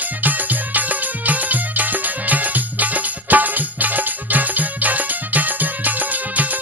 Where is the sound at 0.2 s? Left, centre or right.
Right.